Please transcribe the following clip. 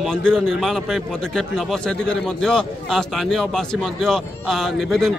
ମନ୍ଦିର ନିର୍ମାଣ ପାଇଁ ପଦକ୍ଷେପ ନେବ, ସେ ଦିଗରେ ମଧ୍ୟ ସ୍ଥାନୀୟବାସୀ ମଧ୍ୟ ନିବେଦନ।